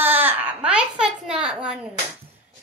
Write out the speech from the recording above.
My foot's not long enough.